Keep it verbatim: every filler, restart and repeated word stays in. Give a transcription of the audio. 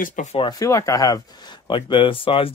This before. I feel like I have, like the size.